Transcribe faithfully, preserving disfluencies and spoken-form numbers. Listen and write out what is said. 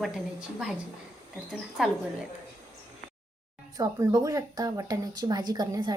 वाटाण्याची भाजी. तर चला चालू करूयात. सो आपण बघू शकता, वाटाण्याची भाजी करण्यासाठी.